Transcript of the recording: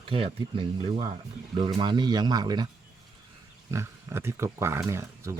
แค่อาทิตย์หนึ่งหรือว่าโดยประมาณนี้ยังมากเลยนะ อาทิตย์กว่าๆเนี่ยสูง